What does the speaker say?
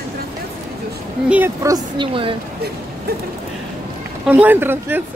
Нет, просто снимаю. Онлайн-трансляция.